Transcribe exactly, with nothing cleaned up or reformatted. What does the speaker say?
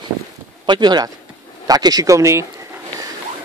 Pojď mi ho dát. Tak je šikovný.